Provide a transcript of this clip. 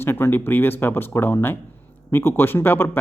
Previous papers కూడా ఉన్నాయి. మీకు క్వశ్చన్ పేపర్.